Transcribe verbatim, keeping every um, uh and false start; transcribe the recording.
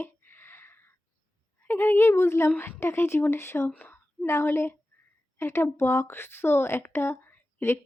এখানে গিয়েই বুঝলাম টাকাই জীবনের সব, না হলে একটা বক্সও একটা। ইলেক।